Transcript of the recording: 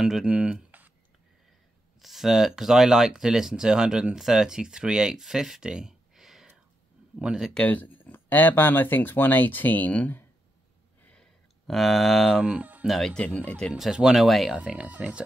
100 because I like to listen to 133 850. When it goes, airband I think is 118. No, it didn't. It didn't. So it's 108, I think. Actually,